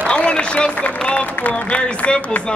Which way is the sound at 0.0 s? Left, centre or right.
Centre.